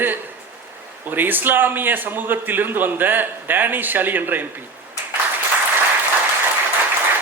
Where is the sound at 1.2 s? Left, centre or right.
Right.